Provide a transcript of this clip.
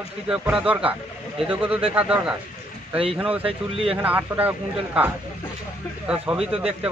ঠিক করা দরকার, এদিকেও তো দেখা দরকার। তাই এখানেও সেই চুল্লি, এখানে 800 টাকা কুইন্টাল কাঠ, তো সবই তো দেখতে।